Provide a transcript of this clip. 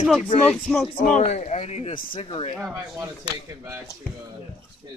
Smoke, smoke, smoke, smoke. Alright, I need a cigarette. I might want to take him back to his.